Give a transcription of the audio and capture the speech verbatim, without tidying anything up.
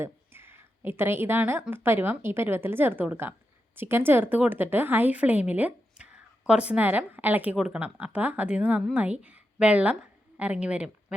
ഇത്ര ഇതാണ് പരുവം. ഈ പരുവത്തിൽ ചേർത്ത് കൊടുക്കാം. ചിക്കൻ ചേർത്ത് കൊടുത്തിട്ട് ഹൈ ഫ്ലെയിമിൽ കുറച്ച് നേരം ഇളക്കി കൊടുക്കണം. അപ്പോൾ അതിൽ നിന്ന് നന്നായി വെള്ളം ഇറങ്ങി വരും.